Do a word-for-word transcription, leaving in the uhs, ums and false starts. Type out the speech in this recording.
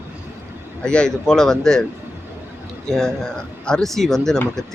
ஐயா, இது போல் வந்து அரிசி வந்து நமக்கு.